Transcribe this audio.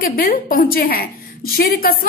के बिल पहुंचे हैं। श्री कसवा।